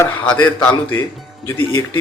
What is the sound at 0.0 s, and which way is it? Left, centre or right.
Speech, centre.